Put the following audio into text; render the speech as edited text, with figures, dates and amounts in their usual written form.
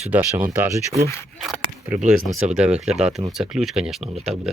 Сюди ще монтажечку. Приблизно це буде виглядати. Ну, це ключ, звісно, але так буде.